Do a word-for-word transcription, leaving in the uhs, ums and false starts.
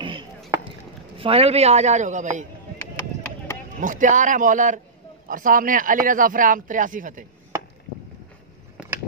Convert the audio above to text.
Final भी आज आज होगा भाई। मुख्तियार है बॉलर और सामने है अली रजा फ्राम तिरासी फतेह।